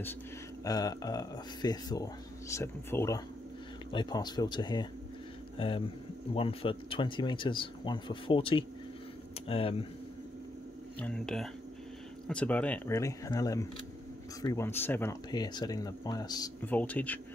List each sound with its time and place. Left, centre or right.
0.7 s speech: centre
11.0 s speech: centre